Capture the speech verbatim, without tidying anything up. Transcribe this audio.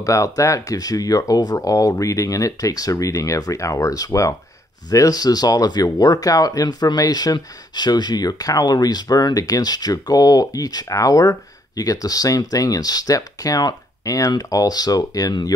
About that. Gives you your overall reading, and it takes a reading every hour as well. This is all of your workout information, shows you your calories burned against your goal each hour. You get the same thing in step count and also in your